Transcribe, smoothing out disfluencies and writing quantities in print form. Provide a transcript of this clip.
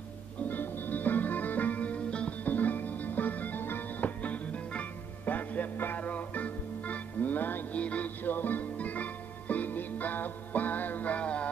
Θα σε πάρω να γυρίσω τη νύχτα.